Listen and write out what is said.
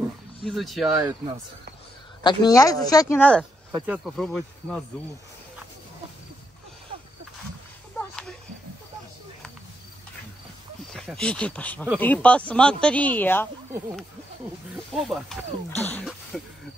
Изучают нас. Так меня изучать не надо. Хотят попробовать на зуб. Ты посмотри, а. Оба.